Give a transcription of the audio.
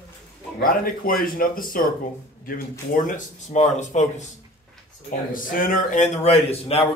Write an equation of the circle, given the coordinates. Samara, let's focus on the center and the radius. So now we're